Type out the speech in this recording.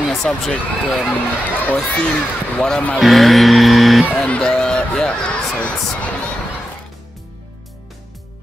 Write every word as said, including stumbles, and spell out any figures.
A subject um, or theme, what am I wearing? And uh, yeah, so it's.